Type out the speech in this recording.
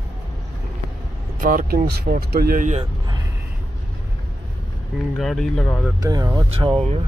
Parking spot तो यही है, गाड़ी लगा देते हैं यहाँ छाँव में।